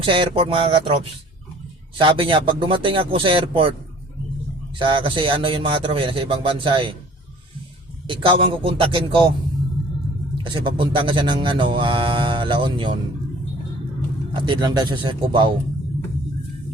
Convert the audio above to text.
Sa airport, mga katrops. Sabi niya, pag dumating ako sa airport, kasi ano yun, mga trops, eh, nasa ibang bansa eh. Ikaw ang kukontakin ko. Kasi papunta nga siya ng La Union. Atid lang daw siya sa Cubao.